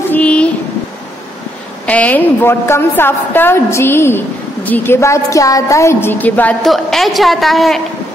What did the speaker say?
G. And what comes after G? G के बाद क्या आता है? G के बाद तो H आता है।